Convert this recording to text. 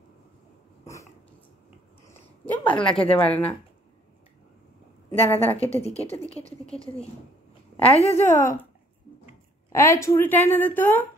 যে পাগলা খেতে পারে না। দাঁড়া দাঁড়া, কেটে দি কেটে দি কেটে দি কেটে দি। এই জোজো, এই ছুরিটা এনে দে তো।